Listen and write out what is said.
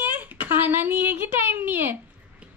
है, खाना नहीं है कि टाइम नहीं है?